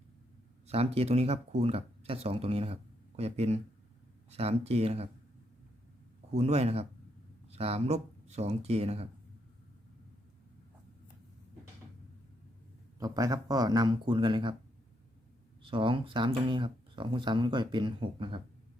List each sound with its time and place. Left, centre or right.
0.7 s speech: right
6.3 s speech: right
13.0 s speech: centre
15.6 s speech: centre